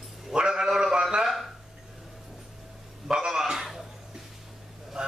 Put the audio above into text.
உலக அளவுல பார்த்தா பகவான்.